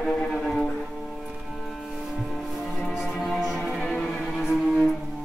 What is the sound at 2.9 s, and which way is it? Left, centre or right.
Music, centre.